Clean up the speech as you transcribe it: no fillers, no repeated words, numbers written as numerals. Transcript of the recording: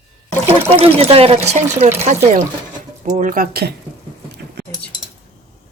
콩 끓인 데다가 이렇게 생수를 타세요. 몰갛게.